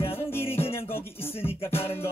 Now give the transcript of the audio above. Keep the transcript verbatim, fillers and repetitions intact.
가는 길이 그냥 거기 있으니까 가는 거.